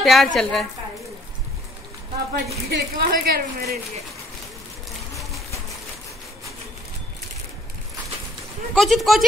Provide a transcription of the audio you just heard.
प्यार चल रहा है। पापा जी के घर मेरे लिए। कोचित कोचित।